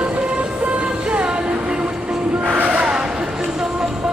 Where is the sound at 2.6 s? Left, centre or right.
Right.